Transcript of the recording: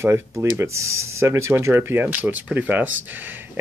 I believe it's 7,200 RPM, so it's pretty fast.